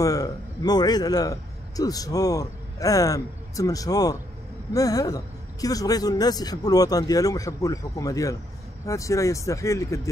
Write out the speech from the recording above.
موعد على 3 شهور، عام، 8 شهور. ما هذا؟ كيفاش بغيتوا الناس يحبوا الوطن ديالهم ويحبوا الحكومة ديالهم؟ هذا الشيء راه يستحيل اللي كدير.